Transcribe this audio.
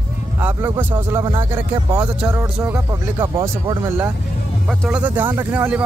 आप लोग बस हौसला बना के रखें, बहुत अच्छा रोड शो होगा, पब्लिक का बहुत सपोर्ट मिल रहा है। बस थोड़ा सा ध्यान रखने वाली बात।